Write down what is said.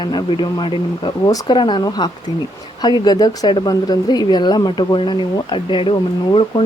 Video ಮಾಡಿ ನಿಮ್ಗೋಸ್ಕರ ನಾನು ಹಾಕ್ತೀನಿ. ಹಾಗೆ ಗದಗ ಸೈಡ್ ಬಂದ್ರಂದ್ರೆ ಇವೆಲ್ಲ ಮಠಗಳನ್ನ ನೀವು ಅಡ್ಡಾಡಿ ಒಮ್ಮೆ ನೋಡ್ಕೊಂಡು.